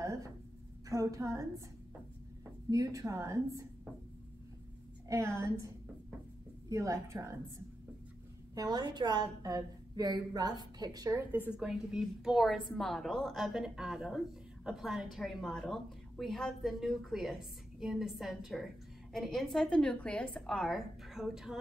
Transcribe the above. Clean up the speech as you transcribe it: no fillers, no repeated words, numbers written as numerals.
Protons, neutrons, and electrons. Now I want to draw a very rough picture. This is going to be Bohr's model of an atom, a planetary model. We have the nucleus in the center, and inside the nucleus are protons.